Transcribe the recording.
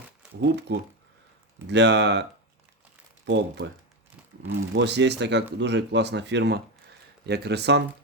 Губку для помпи. Ось є така дуже класна фірма, як Ресан.